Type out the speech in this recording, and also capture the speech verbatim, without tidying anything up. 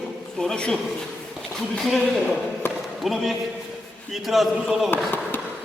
Sonra şu. Bu düşürebilir bak. Buna bir itirazımız olamaz.